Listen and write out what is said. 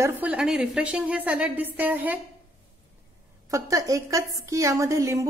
Colourful आणि refreshing हे salad दिसते आहे. फक्त एकच की यामध्ये लिंबू.